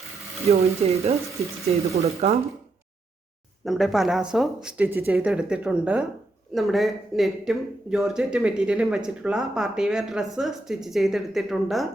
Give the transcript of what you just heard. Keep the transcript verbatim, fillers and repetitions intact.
Join ചെയ്ത് stitch ചെയ്ത് കൊടുക്കാം. നമ്മുടെ പലാസോ സ്റ്റിച്ച് ചെയ്തെടുത്തിട്ടുണ്ട്. നമ്മുടെ നെറ്റും ജോർജറ്റ് മെറ്റീരിയലും വെച്ചിട്ടുള്ള party wear dress stitch ചെയ്തെടുത്തിട്ടുണ്ട്.